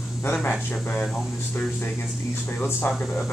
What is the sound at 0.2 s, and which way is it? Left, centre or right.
Speech, left.